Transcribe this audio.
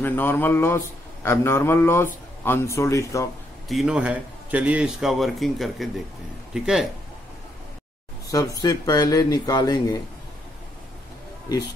Normal loss, abnormal loss, unsold stock तीनों है। चलिए इसका वर्किंग करके देखते हैं, ठीक है। सबसे पहले निकालेंगे।